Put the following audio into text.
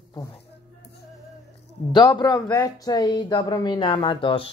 Dobro veče i dobro mi nama došli.